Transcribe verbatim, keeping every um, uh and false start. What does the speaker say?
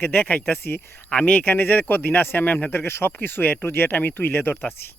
দেখাইতাছি। আমি এখানে যে কদিন আছি, আমি আপনাদেরকে সব কিছু এ টু জেড আমি তুলে ধরতাছি।